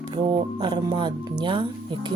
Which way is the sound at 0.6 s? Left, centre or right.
Centre.